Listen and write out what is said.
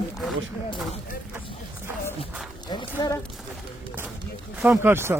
Tam karşısı.